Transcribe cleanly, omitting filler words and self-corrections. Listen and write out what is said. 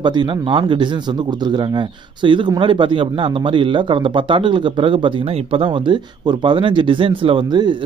பார்த்தீங்கன்னா 4 டிசைன்ஸ் வந்து கொடுத்துருக்காங்க. ஸோ இதுக்கு முன்னாடி பார்த்தீங்க அப்படின்னா அந்த மாதிரி இல்லை. கடந்த 10 ஆண்டுகளுக்கு பிறகு பார்த்தீங்கன்னா இப்போ தான் வந்து ஒரு 15 டிசைன்ஸில் வந்து